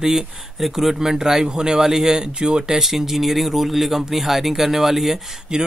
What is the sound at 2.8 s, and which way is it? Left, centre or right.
Speech, centre.